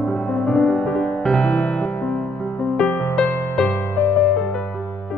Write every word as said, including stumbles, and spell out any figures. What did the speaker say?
(no speech)